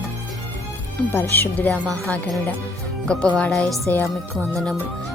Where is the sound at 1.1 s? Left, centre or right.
Left.